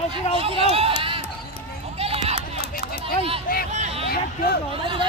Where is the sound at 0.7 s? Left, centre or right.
Right.